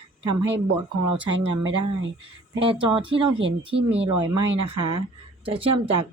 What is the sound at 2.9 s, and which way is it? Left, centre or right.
A woman's voice, right.